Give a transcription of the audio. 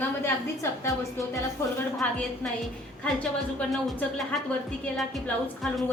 मध्ये अगदी चपटा बसतो, त्याला खोलगट भाग येत नाही. खालच्या बाजूकडनं उचकला, हात वरती केला की ब्लाऊज खालून.